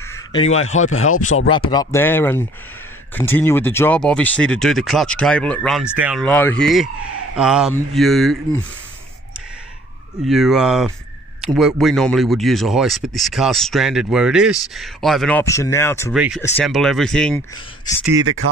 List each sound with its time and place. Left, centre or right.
0.1 s a sound: centre
0.8 s speech: left
1.7 s speech: centre
10.2 s speech: centre
16.2 s speech: centre
18.2 s speech: right